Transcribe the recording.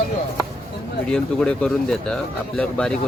Medium तुकडे करून देता आपल्याक बारीक.